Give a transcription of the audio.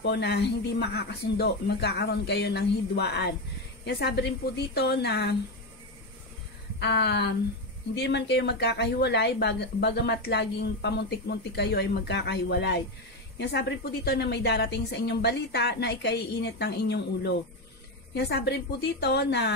Po na hindi makakasundo, magkakaroon kayo ng hidwaan. Kaya sabi rin po dito na hindi man kayo magkakahiwalay, bagamat laging pamuntik-muntik kayo ay magkakahiwalay. Kaya sabi rin po dito na may darating sa inyong balita na ikaiinit ng inyong ulo. Kaya sabi rin po dito na